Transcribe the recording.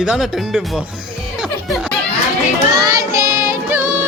இதான ட்ரெண்ட் இப்போ. Birthday to.